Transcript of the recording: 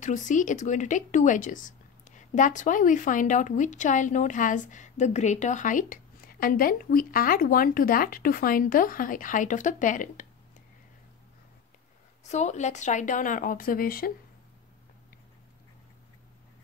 Through C, it's going to take 2 edges. That's why we find out which child node has the greater height, and then we add 1 to that to find the height of the parent. So let's write down our observation.